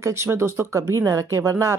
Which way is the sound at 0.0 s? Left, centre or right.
Right.